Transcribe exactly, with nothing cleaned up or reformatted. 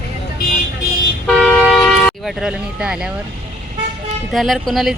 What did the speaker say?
वाटू राहिलं नाही इथं आल्यावर. इथं आल्यावर कोणाला.